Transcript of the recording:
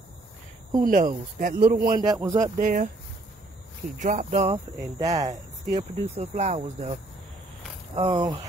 Who knows? That little one that was up there, he dropped off and died. Still producing flowers though.